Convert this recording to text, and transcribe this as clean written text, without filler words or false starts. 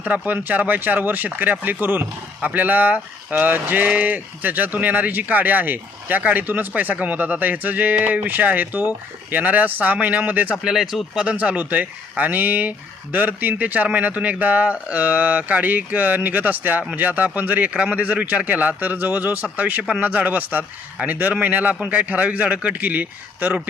तर आपण 4x4वर शेतकरी आपले करून आपल्याला जे त्याच्यातून येणारी जी काडी आहे त्या काडीतूनच पैसा कमवतात. आता ह्याचं जे विषय आहे तो येणाऱ्या 6 महिन्यामध्येच आपल्याला याचं उत्पादन चालू होतं आहे आणि दर 3 ते 4 महिन्यातून एकदा काडी निघत असत्या. म्हणजे आता आपण जर एकरामध्ये जर विचार केला तर जवळजवळ 2750 झाडं बसतात आणि दर महिन्याला आपण काही ठराविक झाडं कट केली तर.